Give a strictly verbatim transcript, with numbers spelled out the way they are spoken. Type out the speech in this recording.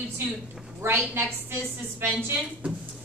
Two right next to suspension.